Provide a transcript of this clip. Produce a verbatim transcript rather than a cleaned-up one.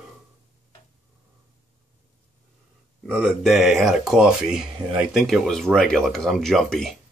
Another day, I had a coffee, and I think it was regular because I'm jumpy.